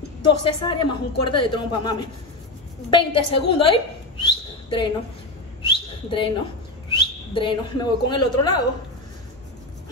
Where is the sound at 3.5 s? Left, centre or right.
Centre.